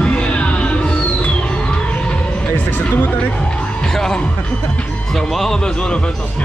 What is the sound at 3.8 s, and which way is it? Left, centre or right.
Music, centre.